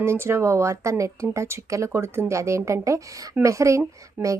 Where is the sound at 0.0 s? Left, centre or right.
Right.